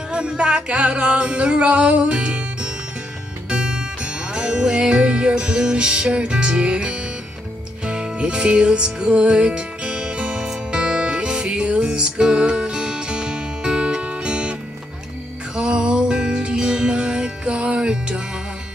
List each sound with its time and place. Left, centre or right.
0.1 s music: right
15.5 s music: right